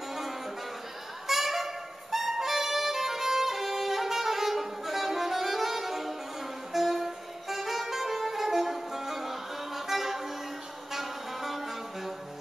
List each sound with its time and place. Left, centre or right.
1.2 s music: centre
10.9 s saxophone: centre